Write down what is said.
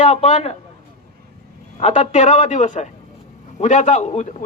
आपण आता 13वा दिवस आहे, उद्याचा.